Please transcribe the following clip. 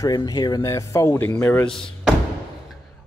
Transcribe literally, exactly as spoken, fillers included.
Trim here and there, folding mirrors.